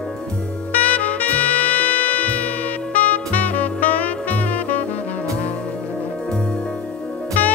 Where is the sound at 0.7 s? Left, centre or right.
Left.